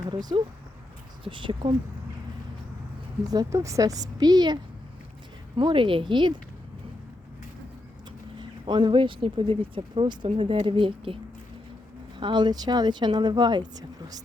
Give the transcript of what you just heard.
Грозу з дощиком. Зато все спіє, море ягід. Он вишні, подивіться, просто на дереві які. Алича, алича наливається просто.